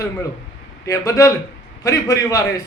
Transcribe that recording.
મળ્યો. તે બદલ ફરી ફરી વાર એ.